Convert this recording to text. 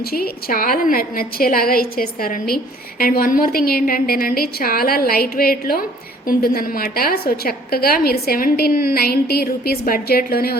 చాలా నచ్చేలాగా ఇచ్చేస్తారండి. And one more thing ఏంటంటేనండి, చాలా లైట్ వెయిట్లో ఉంటుందన్నమాట. సో చక్కగా మీరు 1790 రూపీస్ బడ్జెట్లోనే.